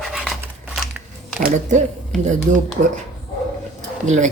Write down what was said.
அடுத்து இந்த தூப்பு இதில்.